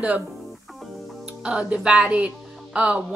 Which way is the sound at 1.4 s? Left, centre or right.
Centre.